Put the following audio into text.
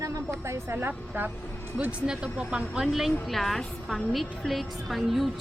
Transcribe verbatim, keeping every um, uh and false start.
Naman po tayo sa laptop. Goods na to po pang online class, pang Netflix, pang YouTube.